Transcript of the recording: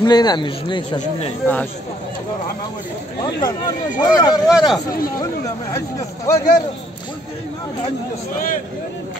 ملايين عمي، 2 ملايين.